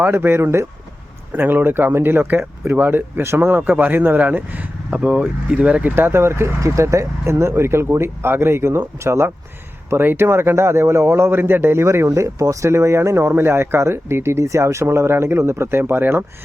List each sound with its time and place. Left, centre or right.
0.1 s a man's voice: right
1.3 s a man's voice: right
5.9 s a man's voice: right